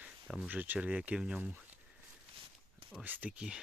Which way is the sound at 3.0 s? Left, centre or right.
Right.